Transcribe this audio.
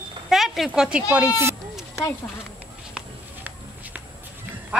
हे कथी करै छी?